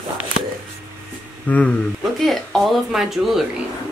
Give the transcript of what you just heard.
Closet. Look at all of my jewelry.